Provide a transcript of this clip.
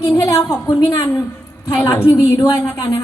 กินให้แล้วขอบคุณพี่นันไทยรัฐทีวีด้วยละกันนะคะ